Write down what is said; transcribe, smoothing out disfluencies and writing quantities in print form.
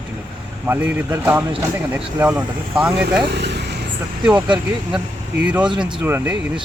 మళ్ళీ వీళ్ళిద్దరు కాంబినేషన్ అంటే ఇంకా నెక్స్ట్ లెవెల్ ఉంటుంది. సాంగ్ అయితే ప్రతి ఒక్కరికి ఇంకా ఈ రోజు నుంచి చూడండి.